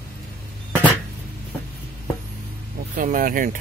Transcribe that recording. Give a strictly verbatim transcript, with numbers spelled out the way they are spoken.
We'll come out here and